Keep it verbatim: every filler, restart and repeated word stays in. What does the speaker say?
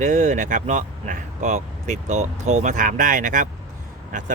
ด้อนะครับเนาะนะก็ติดต่อโทรมาถามได้นะครับ นะ